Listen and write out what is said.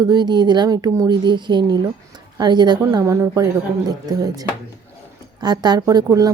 শুধুই দিয়ে দিলাম, একটু মুড়ি দিয়ে খেয়ে নিল। আর এই যে দেখো নামানোর পর এরকম দেখতে হয়েছে। আর তারপরে করলাম।